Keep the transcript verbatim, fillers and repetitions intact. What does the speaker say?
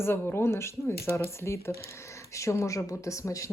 Заборониш. Ну і зараз літо. Що може бути смачніше?